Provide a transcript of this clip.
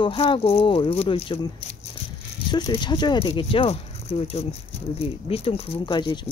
하고 요거를 좀 숯을 쳐줘야 되겠죠. 그리고 좀 여기 밑둥 부분까지 좀.